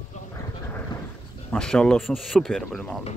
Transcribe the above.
Maşallah olsun, super bir maldır.